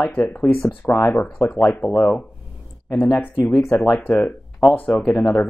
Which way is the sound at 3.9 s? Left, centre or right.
Left.